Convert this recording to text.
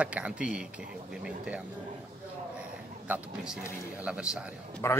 Attaccanti che ovviamente hanno dato pensieri all'avversario.